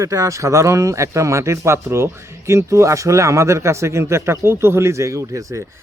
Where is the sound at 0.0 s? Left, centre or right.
Right.